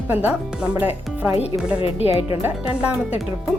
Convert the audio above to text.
ഇപ്പം എന്താ നമ്മുടെ ഫ്രൈ ഇവിടെ റെഡി ആയിട്ടുണ്ട്. രണ്ടാമത്തെ ട്രിപ്പും.